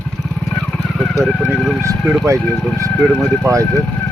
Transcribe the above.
पण तरी पण एकदम स्पीड पाहिजे, एकदम स्पीडमध्ये पळायचं.